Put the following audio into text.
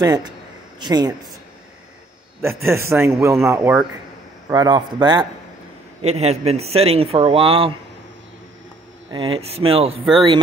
Chance that this thing will not work right off the bat. It has been sitting for a while and it smells very